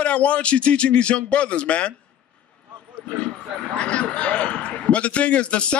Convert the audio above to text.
That, why aren't you teaching these young brothers, man? But the thing is, the